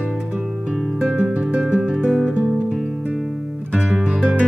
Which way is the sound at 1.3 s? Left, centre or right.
Right.